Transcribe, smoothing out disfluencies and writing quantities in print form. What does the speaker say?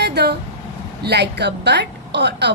Feather, like a bud or a